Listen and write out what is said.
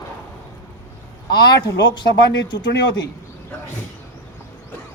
8 લોકસભાની ચૂંટણીઓથી.